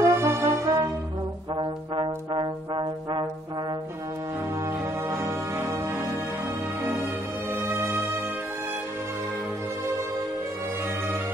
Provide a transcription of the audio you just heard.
(no speech)